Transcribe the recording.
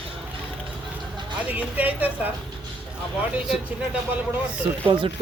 అది ఇంతే అయితే సార్, ఆ బాటిల్ చిన్న డబ్బాలు కూడా పడుతుంది. చుట్టుకొని.